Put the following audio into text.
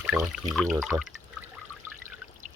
또 뒤집어서.